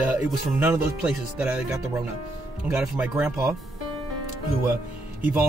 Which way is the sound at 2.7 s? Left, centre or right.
Centre.